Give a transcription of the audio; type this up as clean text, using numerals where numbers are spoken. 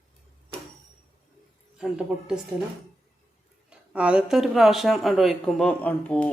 കണ്ട പൊട്ടിയ സ്ഥലം. ആദ്യത്തെ ഒരു പ്രാവശ്യം അവിടെ ഒഴിക്കുമ്പോൾ പോവും.